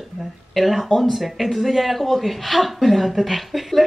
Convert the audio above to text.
Madre. Eran las 11. Entonces ya era como que, ¡ja! Me levanté tarde.